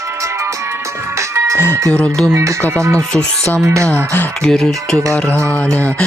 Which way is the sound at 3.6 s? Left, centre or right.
Right.